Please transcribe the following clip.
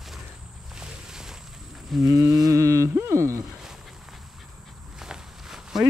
What are you